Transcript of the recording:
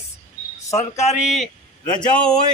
સરકારી રજાઓ હોય.